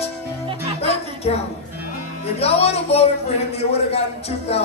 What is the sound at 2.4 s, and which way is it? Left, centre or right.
A man's voice, left.